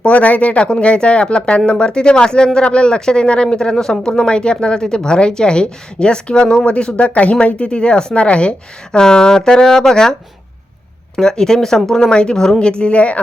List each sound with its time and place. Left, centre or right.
0.0 s speech: left; by 10.2 s centre
11.2 s speech: centre